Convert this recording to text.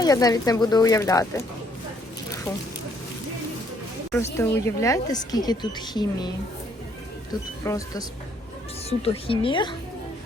Я навіть не буду уявляти. Фу. Просто уявляєте, скільки тут хімії? Тут просто суто хімія.